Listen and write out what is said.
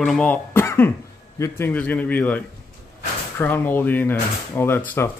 Them all. Good thing there's gonna be like crown molding and all that stuff.